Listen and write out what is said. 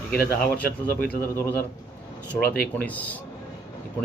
गेल्या 10 वर्षातलं जर बघितलं तर 2016 ते 19.